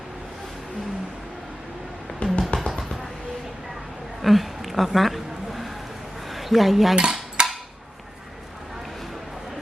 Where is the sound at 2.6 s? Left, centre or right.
Centre.